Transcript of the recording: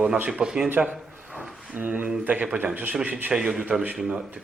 Naszych potknięciach. Tak jak powiedziałem, cieszymy się dzisiaj i od jutra myślimy tylko.